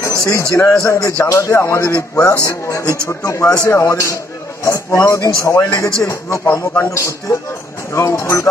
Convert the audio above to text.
সেই জেনারেশনকে জানাতে আমাদের এই প্রয়াস, এই ছোট্ট প্রয়াসে আমাদের 15 দিন সময় লেগেছে এই পুরো কর্মকাণ্ড করতে। এবং কলকাতা।